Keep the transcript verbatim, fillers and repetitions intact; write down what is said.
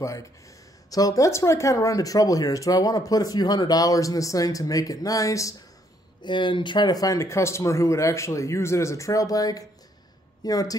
bike. So that's where I kind of run into trouble here, is do I want to put a few hundred dollars in this thing to make it nice and try to find a customer who would actually use it as a trail bike? You know, to